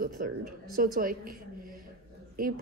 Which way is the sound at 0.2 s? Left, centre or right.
Right.